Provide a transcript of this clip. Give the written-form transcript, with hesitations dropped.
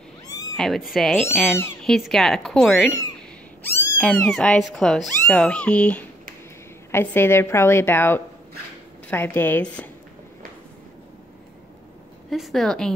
I would say, and he's got a cord and his eyes closed, so I'd say they're probably about 5 days. This little